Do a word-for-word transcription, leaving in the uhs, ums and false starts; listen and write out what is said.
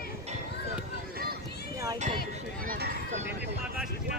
Yeah, I thought she's not.